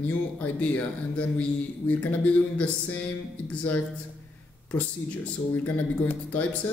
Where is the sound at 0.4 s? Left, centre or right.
Left.